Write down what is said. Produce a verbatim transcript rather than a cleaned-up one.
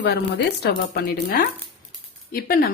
வரும்போதே stove off பண்ணிடுங்க. இப்போ நம்ம.